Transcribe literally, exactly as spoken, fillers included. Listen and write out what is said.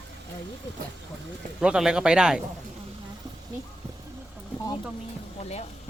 เออยี่สิบจ้ะ รถอะไรก็ไปได้ นี่ หอมก็มีหมดแล้ว